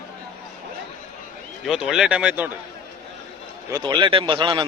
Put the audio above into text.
ಇವತ್ತು ಒಳ್ಳೆ ಟೈಮ್ ಐತೆ ನೋಡ್ರಿ. ಇವತ್ತು ಒಳ್ಳೆ ಟೈಮ್ ಬಸವಣ್ಣ.